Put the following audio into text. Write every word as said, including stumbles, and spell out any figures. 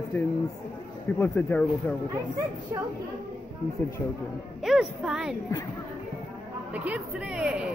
People have said terrible, terrible things. I said choking. He said choking. It was fun. The kids today.